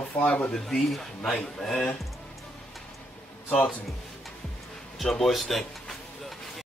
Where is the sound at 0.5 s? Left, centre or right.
Centre.